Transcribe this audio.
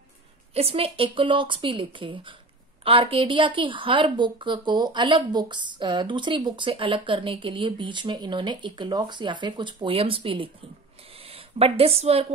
इसमें एक्लॉग्स भी लिखे। आर्केडिया की हर बुक को अलग बुक्स दूसरी बुक से अलग करने के लिए बीच में इन्होंने एक्लॉग्स या फिर कुछ पोएम्स भी लिखी। But this work